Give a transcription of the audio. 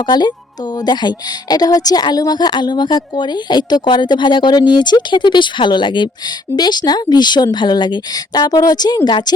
সকালে তো দেখাই। এটা হচ্ছে আলু মাখা। আলু মাখা করে এই তো কড়াইতে ভাজা করে নিয়েছি, খেতে বেশ ভালো লাগে, বেশ না ভীষণ ভালো লাগে। তারপর হচ্ছে গাছে।